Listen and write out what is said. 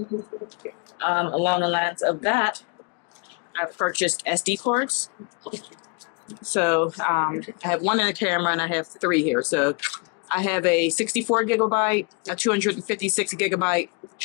Along the lines of that, I've purchased SD cards. So I have one in the camera and I have three here. So I have a 64 gigabyte, a 256 gigabyte,